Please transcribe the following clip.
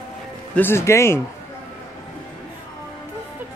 This is game.